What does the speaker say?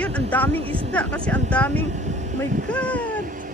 Ang daming isda kasi ang daming, my God!